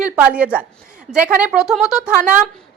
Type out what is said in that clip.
পালিয়ে যান। যেখানে প্রথমত থানা